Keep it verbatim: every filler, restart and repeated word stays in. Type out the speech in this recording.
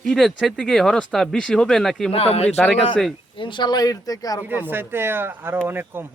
ঈদের চাইতে কি খরচটা বেশি হবে নাকি মোটামুটি ধারে কাছে? ইনশাল্লাহ এর থেকে আরো কম হবে। চাইতে আরো অনেক কম।